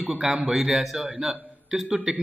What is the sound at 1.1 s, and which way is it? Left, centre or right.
A man's voice, centre.